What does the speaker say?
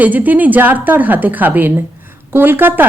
যে তিনি যার তার হাতে খাবেন। কলকাতা।